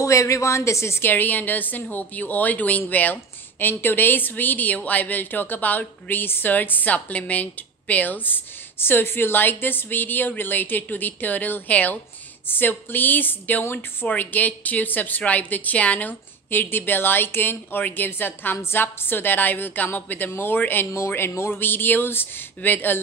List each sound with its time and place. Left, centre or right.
0.0 s a woman's voice: left